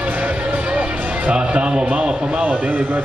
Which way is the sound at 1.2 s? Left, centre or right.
Right.